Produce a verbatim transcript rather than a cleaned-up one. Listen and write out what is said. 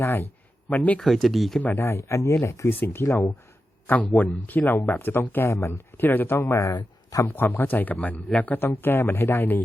ได้ มันไม่เคยจะดีขึ้นมาได้ อันนี้แหละคือสิ่งที่เรา กังวลที่เราแบบจะต้องแก้มัน ที่เราจะต้องมาทำความเข้าใจกับมัน แล้วก็ต้องแก้มันให้ได้ใน